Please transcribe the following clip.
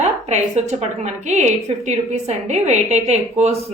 Price వచ్చేపటికి మనకి 850 rupees అండి. Wait అయితే ఎక్కువ వస్తుంది.